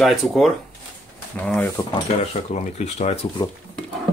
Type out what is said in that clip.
Kristálycukor. Na, jöttök, már keresek valami kristálycukrot.